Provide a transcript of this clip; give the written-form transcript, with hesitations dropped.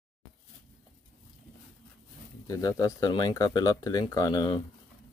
De data asta nu mai încape laptele în cană.